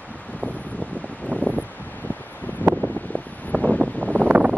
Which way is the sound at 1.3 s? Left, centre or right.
Left.